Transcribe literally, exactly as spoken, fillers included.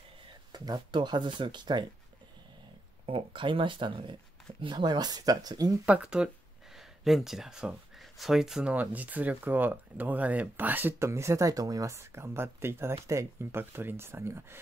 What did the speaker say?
ナットを外す機械を買いましたので、名前忘れた。ちょっとインパクトレンチだ。そう。そいつの実力を動画でバシッと見せたいと思います。頑張っていただきたい、インパクトレンチさんには。